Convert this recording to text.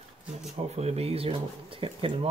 Hopefully it'll be easier to get them